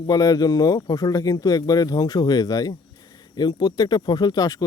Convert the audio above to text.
বালাইয়ের জন্য ফসলটা কিন্তু একবারে ধ্বংস হয়ে যায় এবং প্রত্যেকটা ফসল চাষ।